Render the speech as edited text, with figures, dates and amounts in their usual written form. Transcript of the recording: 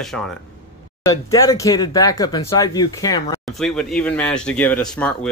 On it. A dedicated backup and side view camera. And Fleetwood even managed to give it a smart wheel.